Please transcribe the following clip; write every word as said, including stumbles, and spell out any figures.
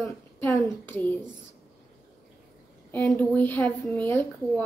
Palm trees. And we have milk,